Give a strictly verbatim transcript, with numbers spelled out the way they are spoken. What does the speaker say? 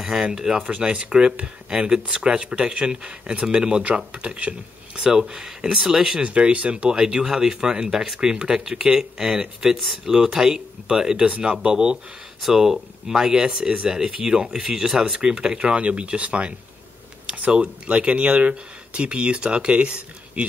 Hand. It offers nice grip and good scratch protection and some minimal drop protection. So installation is very simple. I do have a front and back screen protector kit, and it fits a little tight, but it does not bubble. So my guess is that if you don't, if you just have a screen protector on, you'll be just fine. So like any other T P U style case, you